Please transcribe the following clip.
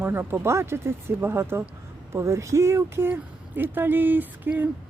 Можна побачити ці багатоповерхівки італійські.